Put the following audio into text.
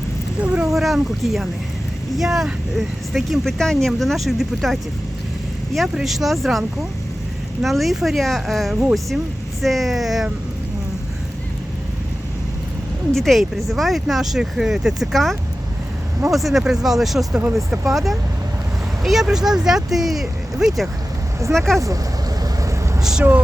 Доброго ранку, кияни. Я з таким питанням до наших депутатів. Я прийшла зранку на Лифаря 8. Це дітей призивають наших ТЦК. Мого сина призвали 6 листопада. І я прийшла взяти витяг з наказу, що